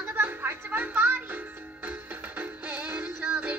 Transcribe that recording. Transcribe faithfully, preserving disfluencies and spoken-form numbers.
About parts of our bodies. Head and shoulders.